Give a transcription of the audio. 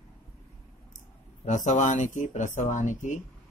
ప్రసవానికి ప్రసవానికి.